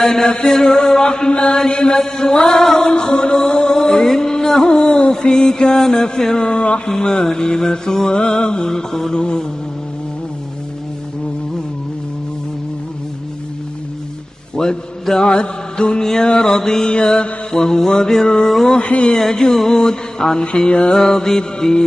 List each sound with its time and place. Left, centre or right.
0.0 s music: left
6.4 s music: left
7.0 s music: left
14.5 s a man's voice: left
15.2 s music: left
16.0 s music: left
16.9 s music: left
18.7 s music: left
19.1 s music: left
21.0 s music: left